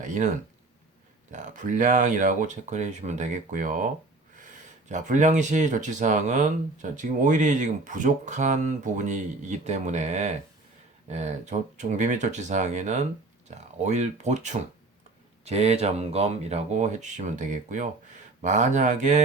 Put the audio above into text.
이는 자, 불량이라고 체크를 해주시면 되겠고요. 자, 불량 시 조치사항은 자, 지금 오일이 지금 부족한 부분이기 때문에 정비 및 조치사항에는 자, 오일 보충, 재점검이라고 해주시면 되겠고요. 만약에